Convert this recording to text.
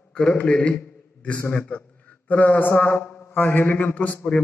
करपलेली दिसून येतात. तर असा हा हेलिमेंथोस्पोरियम.